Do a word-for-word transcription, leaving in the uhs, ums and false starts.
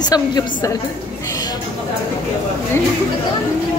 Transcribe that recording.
Samgyupsal.